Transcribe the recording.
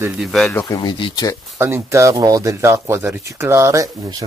Del livello che mi dice all'interno ho dell'acqua da riciclare, nel